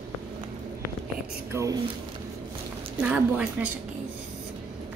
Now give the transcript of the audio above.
Let's go. Nakabukas na siya, guys.